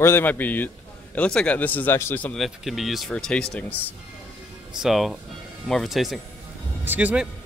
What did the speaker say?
Or they might be, it looks like that this is actually something that can be used for tastings. So, more of a tasting. Excuse me?